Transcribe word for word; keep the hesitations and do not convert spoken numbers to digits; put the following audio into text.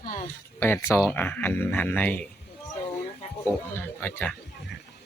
ค่ะ แปดสองอ่ะหันหันให้ แปดสองนะคะ โอ้อาจารย์นะฮะ